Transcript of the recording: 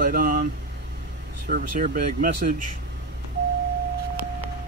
Light on, service airbag message.